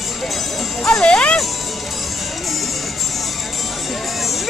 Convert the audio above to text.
Allee!